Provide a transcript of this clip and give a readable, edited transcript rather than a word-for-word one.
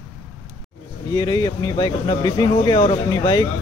ये रही अपनी बाइक, अपना ब्रीफिंग हो गया और अपनी बाइक।